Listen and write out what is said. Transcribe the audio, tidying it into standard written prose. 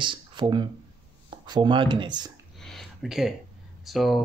For magnets. Okay, so.